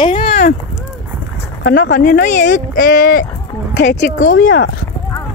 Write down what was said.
Còn nó còn như nói gì thế chị cố bây giờ.